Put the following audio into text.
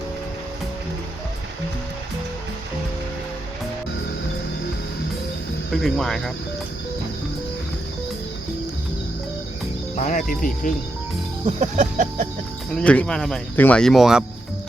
เพิ่งถึงหมายครับ มาตั้งแต่ตี 4:30ไม่รู้จะรีบมาทำไม ถึงหมายกี่โมงครับ